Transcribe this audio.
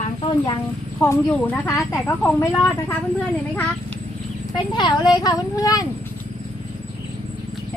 บางต้นยังคงอยู่นะคะ แต่ก็คงไม่รอดนะคะเพื่อนๆเห็นไหมคะ เป็นแถวเลยค่ะเพื่อนๆ